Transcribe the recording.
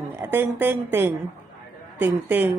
ตึงตึงตึง ตึงตึง